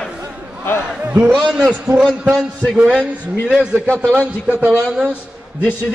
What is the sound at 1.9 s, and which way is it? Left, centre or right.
Speech, right.